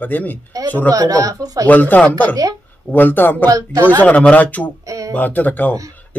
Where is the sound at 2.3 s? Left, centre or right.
Right.